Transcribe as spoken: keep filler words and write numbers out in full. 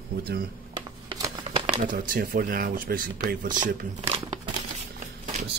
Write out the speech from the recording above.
with them. Not the ten forty-nine, which basically paid for the shipping. But it's